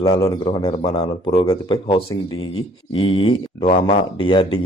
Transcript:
జిల్లాలోని గృహ నిర్మాణాల పురోగతిపై housing DE, EE, DWAMA, DRDA.